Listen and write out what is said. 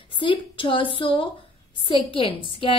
सिर्फ 600 सेकेंड्स। क्या?